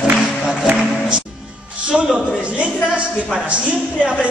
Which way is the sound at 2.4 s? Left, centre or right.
Right.